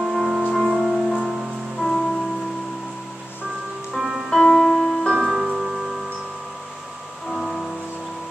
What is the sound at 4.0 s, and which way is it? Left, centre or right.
Music, centre.